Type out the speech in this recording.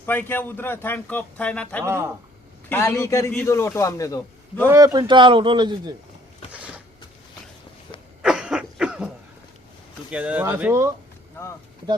પૈ કે ઉધરસ થાય ને કફ થાય ના થાય બધું. ખાલી કરી દીધો લોટો આમને તો. એ પિંટા, લોટો લઈ જજે. શું કહેતા હતા તમે? વાસુ.